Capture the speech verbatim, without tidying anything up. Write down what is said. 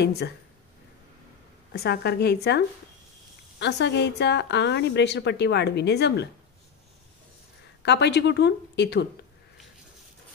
Inch असा आकार घ्यायचा, असा घ्यायचा आणि ब्रेशर पट्टी वाढवीने जमलं. कापायची कुठून? इथून.